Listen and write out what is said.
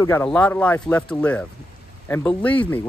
Got a lot of life left to live. And believe me,